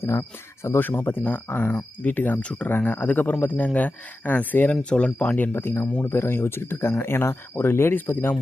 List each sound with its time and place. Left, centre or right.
0.0 s speech: left
0.8 s speech: left
2.4 s speech: left
2.6 s speech: left
4.7 s speech: left
5.4 s speech: left